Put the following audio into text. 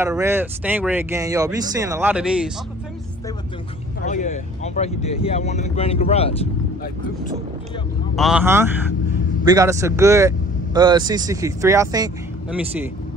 Got a red Stingray again, yo. We seeing a lot of these. Uncle Timmy used to stay with them cars. Oh yeah, on bro he did. He had one in the granny garage. Like two, three of them. Uh-huh. We got us a good C63, I think. Let me see.